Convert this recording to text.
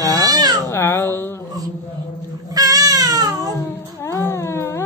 Au.